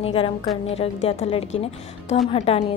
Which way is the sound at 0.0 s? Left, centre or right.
Left.